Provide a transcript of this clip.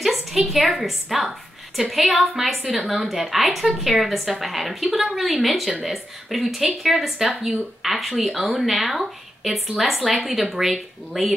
Just take care of your stuff. To pay off my student loan debt, I took care of the stuff I had, and people don't really mention this, but if you take care of the stuff you actually own now, it's less likely to break later.